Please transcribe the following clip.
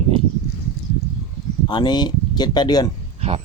อันนี้7-8 เดือน ครับ